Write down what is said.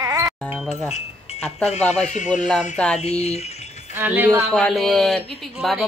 हा, बघा, आत्ताच बाबाशी बोलला आमचा आधी व्हिडिओ कॉलवर. बाबा.